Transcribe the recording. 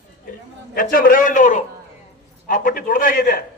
HM ರೇವಣ್ಣವರು. ಆ ಪಟ್ಟಿ ದೊಡ್ಡದಾಗಿದೆ.